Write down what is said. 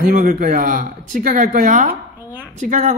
많이 먹을 거야. 치과 갈 거야? 아니야. 치과 가고.